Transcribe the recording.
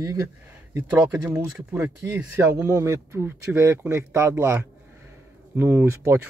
Liga e troca de música por aqui, se em algum momento tiver conectado lá no Spotify.